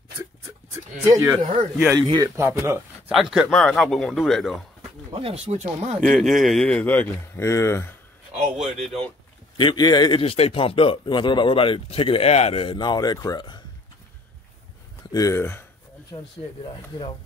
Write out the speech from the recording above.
Yeah, you would have heard it. Yeah, you hear it popping up. So I can cut mine. I wouldn't want to do that though. I got a switch on mine. Yeah, exactly. Yeah. Oh, what they don't? It just stay pumped up. You want to worry about it taking the air out of it and all that crap. Yeah. I'm trying to see it. Did I get off?